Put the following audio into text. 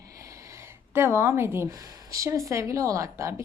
Devam edeyim. Şimdi sevgili oğlaklar, bir